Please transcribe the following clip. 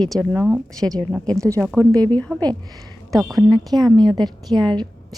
সেজন্য। কিন্তু যখন বেবি হবে তখন নাকি আমি ওদেরকে আর।